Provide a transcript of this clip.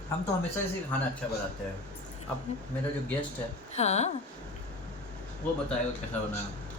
हम तो हमेशा इसी खाना अच्छा बनाते हैं। अब मेरा जो गेस्ट है, हाँ, वो बताएगा कैसा बनाया।